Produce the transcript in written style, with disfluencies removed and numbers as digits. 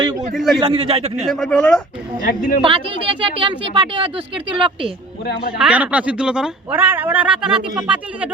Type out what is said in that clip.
পাঁচিল দিয়েছে TMC party ওই দুষ্কৃতী লোকটি। কেন প্রাচীর দিল তারা? ওরা রাতারাতি পাঁচিল দিয়েছে।